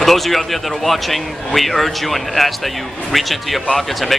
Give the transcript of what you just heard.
For those of you out there that are watching, we urge you and ask that you reach into your pockets and make